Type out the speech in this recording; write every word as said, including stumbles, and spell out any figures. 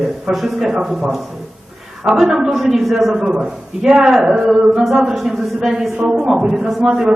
Фашистской оккупации. Об этом тоже нельзя забывать. Я э, на завтрашнем заседании исполкома будет рассматривать.